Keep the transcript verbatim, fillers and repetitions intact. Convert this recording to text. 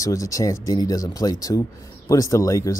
So there's a chance Deni doesn't play too. But it's the Lakers.